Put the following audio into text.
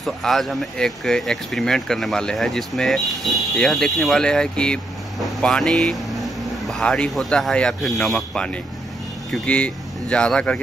तो आज हम एक एक्सपेरिमेंट करने वाले हैं जिसमें यह देखने वाले हैं कि पानी भारी होता है या फिर नमक पानी, क्योंकि ज़्यादा करके।